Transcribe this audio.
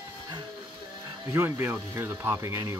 You wouldn't be able to hear the popping anyway.